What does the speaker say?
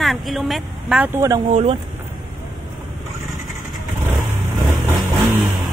Km bao tua đồng hồ luôn.